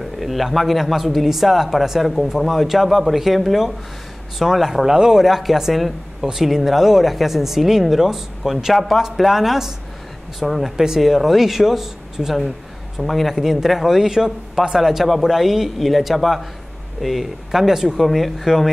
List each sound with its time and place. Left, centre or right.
0.0 s a man's voice: centre
5.2 s a man's voice: centre